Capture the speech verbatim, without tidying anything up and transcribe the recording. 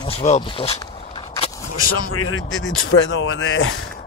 As well, because for some reason it didn't spread over there.